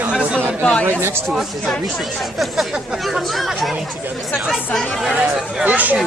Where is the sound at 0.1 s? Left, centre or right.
Centre.